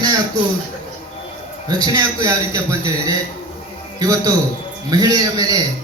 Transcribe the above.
ಹಕ್ಕು, ರಕ್ಷಣೆ ಹಕ್ಕು ಯಾವ ರೀತಿಯಪ್ಪ ಅಂತ ಹೇಳಿದ್ರೆ, ಇವತ್ತು ಮಹಿಳೆಯರ ಮೇಲೆ.